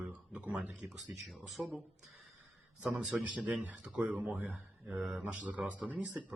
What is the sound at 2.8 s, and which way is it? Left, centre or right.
Speech, centre.